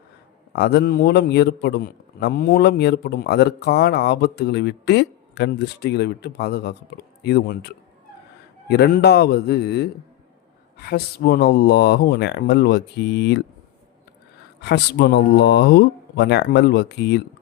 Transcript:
அதன் மூலம் ஏற்படும், நம் மூலம் ஏற்படும் அதற்கான ஆபத்துகளை விட்டு, கண் திருஷ்டிகளை விட்டு பாதுகாக்கப்படும். இது ஒன்று. இரண்டாவது ஹஸ்புனல்லாஹு வ நிஅமல் வக்கீல். ஹஸ்புனல்லாஹு வ நிஅமல் வக்கீல்.